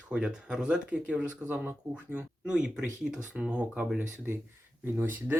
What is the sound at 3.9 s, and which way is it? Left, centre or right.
Speech, right.